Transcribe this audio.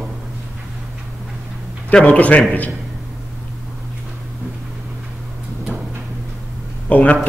Che è molto semplice. Ho un attore.